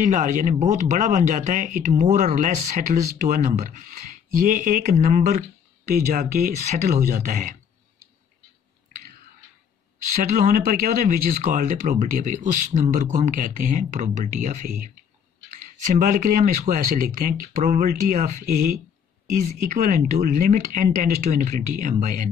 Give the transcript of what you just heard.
Large यानी बहुत बड़ा बन जाता है, it more or less settles to a number, ये एक नंबर पे जाके सेटल हो जाता है। सेटल होने पर क्या होता है, which is called the probability of A, उस नंबर को हम कहते हैं probability of A. Symbolically हम इसको ऐसे लिखते हैं कि probability of A is equal to limit n tends to infinity m by n।